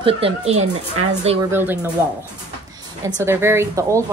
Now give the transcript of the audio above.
Put them in as they were building the wall. And so they're the old